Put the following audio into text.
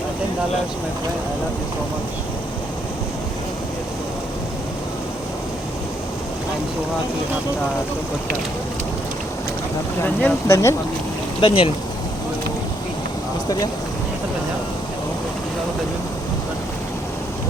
$10, my friend. I love you so much. Thank you so much. I'm so happy have the super chat. Have Daniel? Daniel? Daniel. Mister ya? Mister Daniel? Oo, Daniel.